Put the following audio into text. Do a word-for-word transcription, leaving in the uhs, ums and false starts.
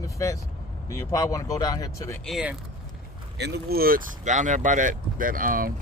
The fence, then you probably wanna go down here to the end in the woods, down there by that, that um.